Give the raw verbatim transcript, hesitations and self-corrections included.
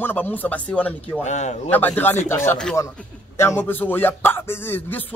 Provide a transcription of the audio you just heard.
Mona bamusa base wana mike wana na badrane etachape wana yango mpe soko ya pa.